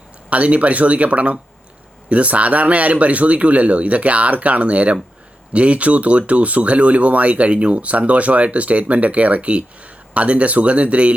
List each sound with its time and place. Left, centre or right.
0.3 s a man's voice: right